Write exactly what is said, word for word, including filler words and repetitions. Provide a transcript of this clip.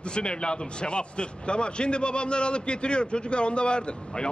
Haklısın evladım, sevaptır. Tamam, şimdi babamdan alıp getiriyorum. Çocuklar, onda vardır. Hay.